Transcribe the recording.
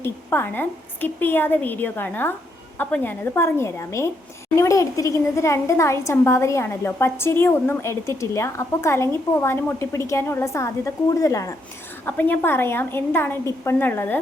ടിപ്പാണ്. സ്കിപ്പ് ചെയ്യാതെ വീഡിയോ കാണുക. അപ്പോൾ ഞാനത് പറഞ്ഞു തരാമേ. ഞാനിവിടെ എടുത്തിരിക്കുന്നത് 2 നാഴി ചമ്പാവരിയാണല്ലോ. പച്ചരിയോ ഒന്നും എടുത്തിട്ടില്ല. അപ്പോൾ കലങ്ങിപ്പോവാനും ഒട്ടിപ്പിടിക്കാനുള്ള സാധ്യത കൂടുതലാണ്. അപ്പോൾ ഞാൻ പറയാം എന്താണ് ടിപ്പെന്നുള്ളത്.